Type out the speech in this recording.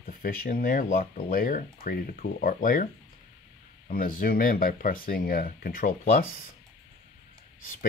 The fish in there, locked the layer, created a cool art layer. I'm going to zoom in by pressing Control plus, space.